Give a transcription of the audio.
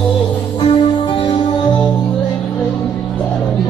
You only think that I'm.